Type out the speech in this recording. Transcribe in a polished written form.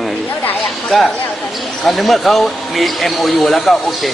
ແນວໃດອະ ก็ ແລ້ວຕອນນີ້ ในเมื่อเขามี MOU แล้วก็โอเค.